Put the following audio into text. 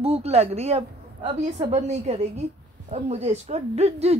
भूख लग रही है अब ये सब्र नहीं करेगी, अब मुझे इसको दूध।